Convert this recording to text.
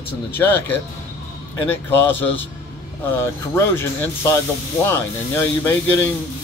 In the jacket, and it causes corrosion inside the line. And now you may getting